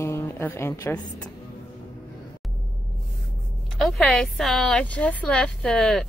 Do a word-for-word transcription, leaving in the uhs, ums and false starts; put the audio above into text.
Of interest. Okay, so I just left the